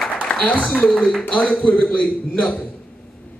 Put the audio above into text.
Absolutely, unequivocally nothing.